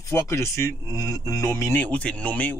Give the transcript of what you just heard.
Fois que je suis nominé ou c'est nommé.